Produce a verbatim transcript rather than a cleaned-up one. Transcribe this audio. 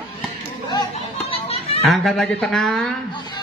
Angkat lagi tengah.